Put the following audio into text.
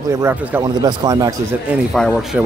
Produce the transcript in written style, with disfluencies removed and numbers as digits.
Ever After's got one of the best climaxes at any fireworks show.